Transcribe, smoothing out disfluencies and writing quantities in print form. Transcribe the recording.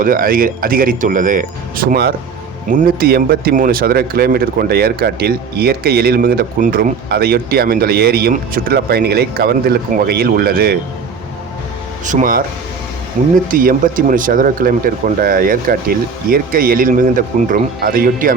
அதிகரித்துள்ளது. சுமார் 383 சதுர கிலோமீட்டர் கொண்ட ஏற்காட்டில் இயற்கை எழில் மிகுந்த குன்றும் அதையொட்டி அமைந்துள்ள ஏரியும் சுற்றுலா பயணிகளை கவர்ந்திழுக்கும் வகையில் உள்ளது. சுமார் 383 சதுர கிலோமீட்டர் கொண்ட ஏற்காட்டில் இயற்கை எழில் மிகுந்த குன்றும் அதையொட்டி.